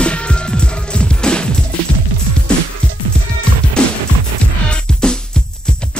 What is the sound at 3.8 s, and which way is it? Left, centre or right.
Music, left.